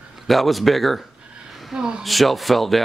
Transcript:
That was bigger. Oh. Shelf fell down.